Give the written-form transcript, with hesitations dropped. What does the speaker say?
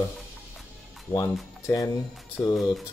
110 to